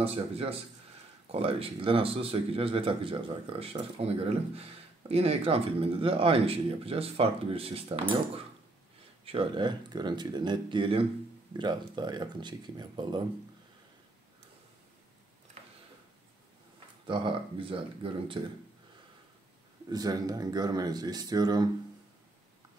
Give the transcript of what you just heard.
Nasıl yapacağız? Kolay bir şekilde nasıl sökeceğiz ve takacağız arkadaşlar. Onu görelim. Yine ekran filminde de aynı şeyi yapacağız. Farklı bir sistem yok. Şöyle görüntüyü de netleyelim. Biraz daha yakın çekim yapalım. Daha güzel görüntü üzerinden görmenizi istiyorum.